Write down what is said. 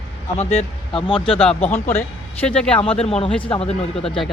আমাদের মর্যাদা বহন করে, সে জায়গায় আমাদের মনে হয়েছে যে আমাদের নৈতিকতার জায়গা।